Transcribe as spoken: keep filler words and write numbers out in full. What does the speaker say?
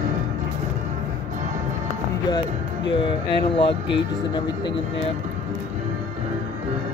You got your analog gauges and everything in there.